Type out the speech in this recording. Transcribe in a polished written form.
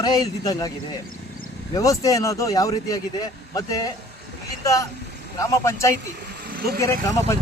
ಇಲ್ದಿದ್ದಂಗಾಗಿದೆ. ವ್ಯವಸ್ಥೆ ಅನ್ನೋದು ಯಾವ ರೀತಿಯಾಗಿದೆ? ಮತ್ತು ಇಲ್ಲಿಂದ ಗ್ರಾಮ ಪಂಚಾಯಿತಿ, ತೂಬಗೆರೆ ಗ್ರಾಮ.